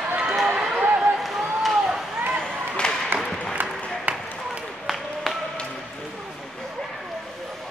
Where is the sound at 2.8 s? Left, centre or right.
Centre.